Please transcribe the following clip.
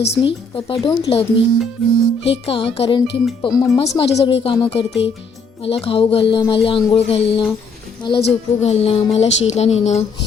Me, papa don't love me. हे का? कारण की मम्माच माझी सगळी कामं करते. मला खाऊ घालणं, मला आंघोळ घालणं, मला झोपू घालणं, मला शीला नेणं.